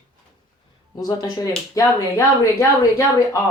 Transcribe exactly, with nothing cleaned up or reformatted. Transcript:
Bu zaten şöyle gel buraya, gel buraya, gel buraya, gel buraya. Aa.